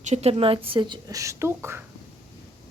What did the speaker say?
14 штук.